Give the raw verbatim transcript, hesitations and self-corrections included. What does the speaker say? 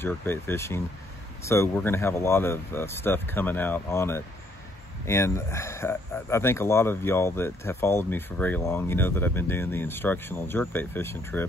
Jerkbait fishing. So we're gonna have a lot of uh, stuff coming out on it. And I think a lot of y'all that have followed me for very long, you know that I've been doing the instructional jerkbait fishing trip.